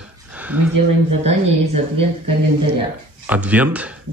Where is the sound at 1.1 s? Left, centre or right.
Centre.